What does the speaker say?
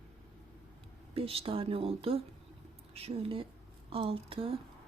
5 tane oldu. Şöyle 6.